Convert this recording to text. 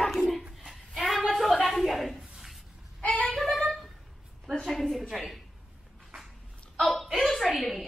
Back in there. And let's roll it back in the oven. And come back up. Let's check and see if it's ready. Oh, it looks ready to me.